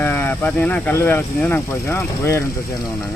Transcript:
பார்த்தீங்கன்னா கல் வேலை செஞ்சு நாங்கள் போய்க்கிறோம். புயரத்தை சேர்ந்தவங்க நாங்கள்.